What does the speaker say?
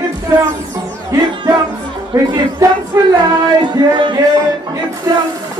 Give thanks, give thanks, we give thanks for life, yeah, yeah. Give thanks.